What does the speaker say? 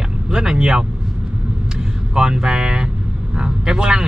Rất là nhiều. Còn về cái vô lăng.